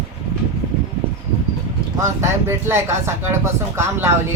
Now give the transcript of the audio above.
मग टाइम भेटलाय का? सकाळपासून काम लावली.